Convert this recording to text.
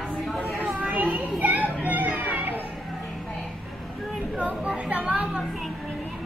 โอ้ย โกโก้แต่ว่ามาแข่งนี้